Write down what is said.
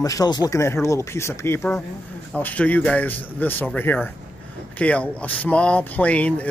Michelle's looking at her little piece of paper. I'll show you guys this over here. Okay, a small plane.